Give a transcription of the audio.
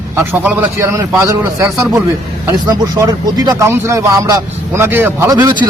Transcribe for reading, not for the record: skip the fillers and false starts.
আর সকালবেলা চেয়ারম্যানের পা ধরে বলে স্যার স্যার বলবে। আর ইসলামপুর শহরের প্রতিটা কাউন্সিলর বা আমরা ওনাকে ভালো ভেবেছিলাম।